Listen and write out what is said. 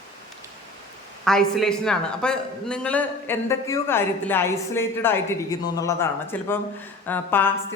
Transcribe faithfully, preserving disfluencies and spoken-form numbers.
ഐസൊലേഷനാണ്. അപ്പോൾ നിങ്ങൾ എന്തൊക്കെയോ കാര്യത്തിൽ ഐസൊലേറ്റഡ് ആയിട്ടിരിക്കുന്നു എന്നുള്ളതാണ്. ചിലപ്പം പാസ്റ്റ്.